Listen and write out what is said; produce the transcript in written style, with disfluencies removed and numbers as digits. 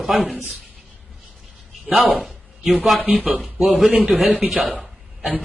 Abundance. Now you've got people who are willing to help each other, and